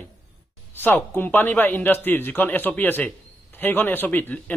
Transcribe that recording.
চাওক, কোম্পানী বা ইণ্ডাষ্ট্ৰীৰ যিখন SOP আছে, সেইখন SOPত।